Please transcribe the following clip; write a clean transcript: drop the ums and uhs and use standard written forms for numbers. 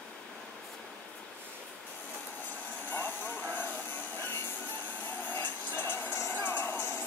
Off-roaders, ready, get set, go!